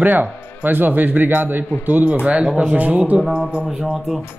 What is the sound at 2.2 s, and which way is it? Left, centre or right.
Speech, centre.